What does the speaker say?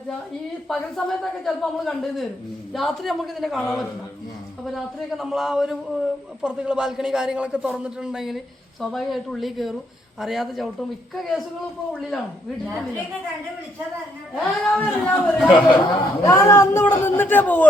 ഈ പകൽ സമയത്തൊക്കെ ചിലപ്പോൾ നമ്മൾ കണ്ടു തരും, രാത്രി നമുക്ക് ഇതിനെ കാണാൻ പറ്റില്ല. അപ്പൊ രാത്രിയൊക്കെ നമ്മൾ ആ ഒരു പുറത്തേക്കുള്ള ബാൽക്കണി കാര്യങ്ങളൊക്കെ തുറന്നിട്ടുണ്ടെങ്കിൽ സ്വാഭാവികമായിട്ട് ഉള്ളിൽ കയറും, അറിയാതെ ചവിട്ടും. മിക്ക കേസുകളും ഇപ്പോൾ ഉള്ളിലാണ്, വീട്ടിന്റെ ഉള്ളിലാണ്. ഞാൻ വരും, ഞാൻ വരും, ഞാൻ വരും. ഞാൻ അന്ന് ഇവിടെ നിന്നിട്ടേ പോവുള്ളൂ.